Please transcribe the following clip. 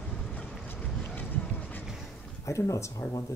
I don't know, it's a hard one to